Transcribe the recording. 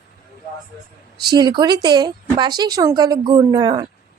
শিলিগুড়িতে বার্ষিক সংখ্যালঘু উন্নয়ন।